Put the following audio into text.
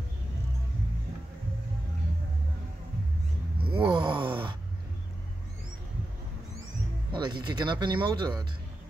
Whoa. Well, like he kicking up in the mouth, or what?